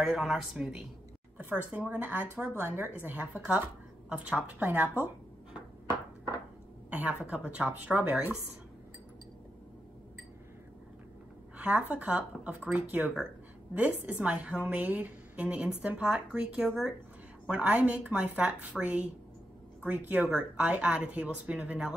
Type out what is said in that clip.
On our smoothie. The first thing we're going to add to our blender is a half a cup of chopped pineapple, a half a cup of chopped strawberries, half a cup of Greek yogurt. This is my homemade in the Instant Pot Greek yogurt. When I make my fat-free Greek yogurt, I add a tablespoon of vanilla.